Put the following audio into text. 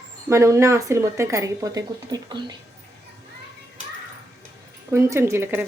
మన ఉన్న ఆస్తులు మొత్తం కరిగిపోతాయి, గుర్తుపెట్టుకోండి. కొంచెం జీలకర్ర.